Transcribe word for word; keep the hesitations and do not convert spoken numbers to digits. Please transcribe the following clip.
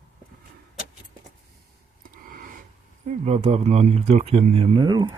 Chyba dawno nikt okien nie mył.